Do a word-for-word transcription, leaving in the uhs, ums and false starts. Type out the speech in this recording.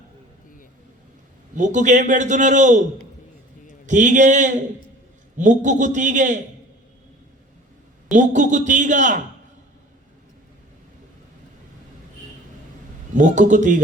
ముక్కుకి ఏం పెడుతున్నారు? తీగే. ముక్కుకు తీగే, ముక్కుకు తీగ, ముక్కుకు తీగ.